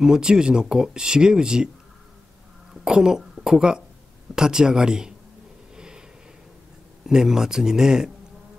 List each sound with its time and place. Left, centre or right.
0.0 s speech: centre
2.7 s a woman's voice: centre
5.8 s a sound: centre
7.1 s speech: centre